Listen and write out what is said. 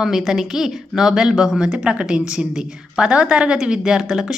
ఇతనికి నోబెల్ బహుమతి ప్రకటించింది. 10వ తరగతి విద్యార్థులకు.